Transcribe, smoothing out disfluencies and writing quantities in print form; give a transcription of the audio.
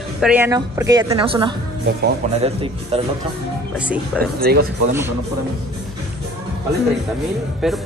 Pero ya no, porque ya tenemos uno. ¿Le podemos poner este y quitar el otro? Pues sí, podemos. Te digo si podemos o no podemos. Vale 30,000, pero.